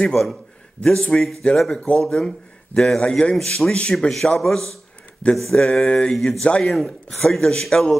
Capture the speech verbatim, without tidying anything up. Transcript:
Sivan. This week, the Rebbe called him the Hayom Shlishi B'Shabbos, the uh, Yud Zayin Chodesh Elul.